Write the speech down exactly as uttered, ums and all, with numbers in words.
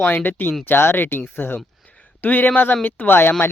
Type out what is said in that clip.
Point तीनच्या रेटिंगसह. तू ही रे माझा मितवा या मालिकेत.